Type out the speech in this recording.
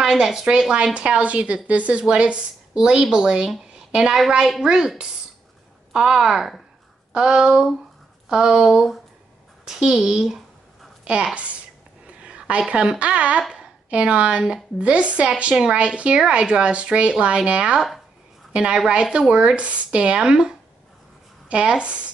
That straight line tells you that this is what it's labeling. And I write roots, R, O, O, T, S. I come up, and on this section right here, I draw a straight line out, and I write the word stem, S.